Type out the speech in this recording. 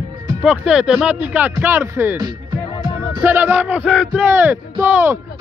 Fox T, temática cárcel. Se la damos en 3, 2.